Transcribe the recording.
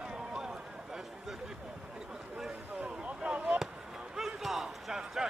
Czas, czas.